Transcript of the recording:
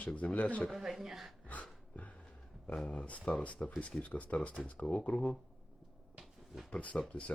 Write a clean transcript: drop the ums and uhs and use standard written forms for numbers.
Землячок. Доброго дня. Староста Феськівського старостинського округу. Представтеся.